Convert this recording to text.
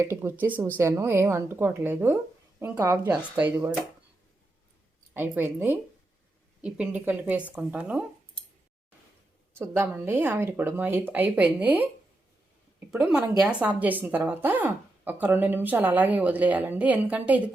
పెట్టి గుచ్చి చూశాను, ఏం అంటుకోవట్లేదు. ఇంకా ఆఫ్ చేస్తా. ఇది కూడా అయిపోయింది. ఈ పిండి కలిపేసుకుంటాను. చూద్దామండి, ఆవిరి కుడుము అయిపోయింది. ఇప్పుడు మనం గ్యాస్ ఆఫ్ చేసిన తర్వాత ఒక 2 నిమిషాలు అలాగే వదిలేయాలండి. ఎందుకంటే ఇది